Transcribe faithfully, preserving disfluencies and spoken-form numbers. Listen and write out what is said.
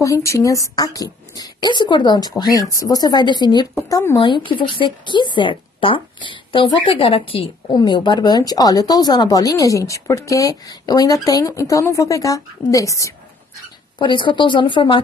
Correntinhas aqui. Esse cordão de correntes, você vai definir o tamanho que você quiser, tá? Então, eu vou pegar aqui o meu barbante. Olha, eu tô usando a bolinha, gente, porque eu ainda tenho, então eu não vou pegar desse. Por isso que eu tô usando o formato.